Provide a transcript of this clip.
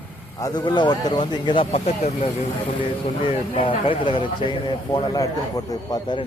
அதுக்குள்ளே ஒருத்தர் வந்து இங்கே தான் பக்கத்து தெருவில் இருக்குன்னு சொல்லி சொல்லி கழுத்தில் இருக்கிற செயின் ஃபோனெல்லாம் எடுத்துன்னு போகிறதுக்கு பார்த்தாரு.